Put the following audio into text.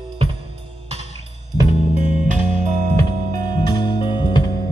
(no speech)